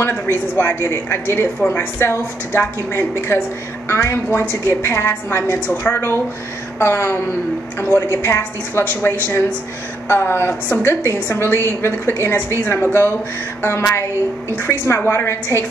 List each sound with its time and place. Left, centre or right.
0.1 s a woman's voice: left